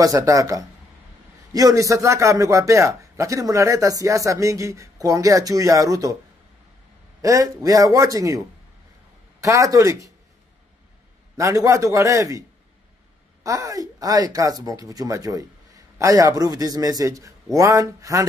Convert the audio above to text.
Sadaka. Hiyo ni sadaka amekwapea, lakini mnaleta siasa mingi kuongea juu ya Ruto. We are watching you. Catholic. Na ni watu kwa Levi. I Kasmo Kipchumba Joy. I approve this message 100.